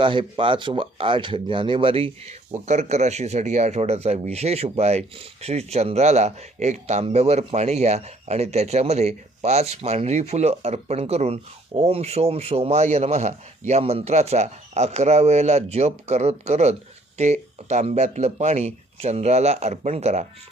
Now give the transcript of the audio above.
आहे 5 व 8 जानेवारी व कर्क राशीसाठी या आठवड्याचा विशेष उपाय, श्री चंद्राला एक तांब्यावर पाणी घ्या आणि त्याच्यामध्ये 5 पांढरी फुलं अर्पण करून ओम सोम सोमाय नमः या मंत्राचा 11 वेळेला जप करत करत ते तांब्यातलं पाणी चंद्राला अर्पण करा.